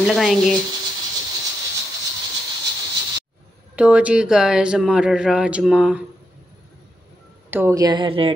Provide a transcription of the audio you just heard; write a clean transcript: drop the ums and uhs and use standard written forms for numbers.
लगाएंगे। तो जी गाइस हमारा राजमा तो हो गया है रेडी।